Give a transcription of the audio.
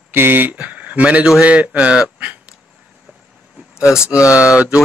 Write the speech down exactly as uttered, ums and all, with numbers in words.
कि मैंने जो है जो।